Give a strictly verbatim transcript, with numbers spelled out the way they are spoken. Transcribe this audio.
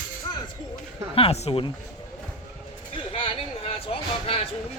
ห้าศูนย์ ซื้อห้าหนึ่งห้าสองออกห้าศูนย์.